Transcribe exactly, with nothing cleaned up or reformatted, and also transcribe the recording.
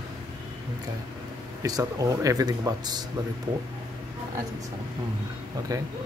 Okay. Is that all, everything about the report? I think so. Mm, okay.